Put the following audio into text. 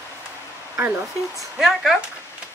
I love it. Ja, ik ook.